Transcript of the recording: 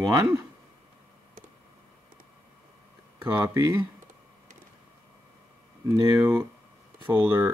One. Copy. New folder.